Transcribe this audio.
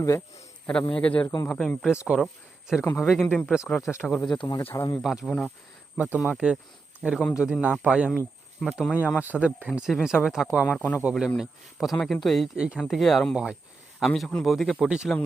একটা মেয়েকে যেরকমভাবে ইমপ্রেস করো সেরকমভাবেই কিন্তু ইমপ্রেস করার চেষ্টা করবে যে তোমাকে ছাড়া আমি বাঁচবো না, বা তোমাকে এরকম যদি না পাই আমি, বা তুমি আমার সাথে ফ্রেন্ডশিপ হিসাবে থাকো, আমার কোনো প্রবলেম নেই। প্রথমে কিন্তু এইখান থেকেই আরম্ভ হয়। আমি যখন বৌদিকে পটিয়েছিলাম।